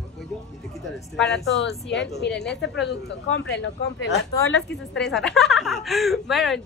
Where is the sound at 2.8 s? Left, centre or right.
Left.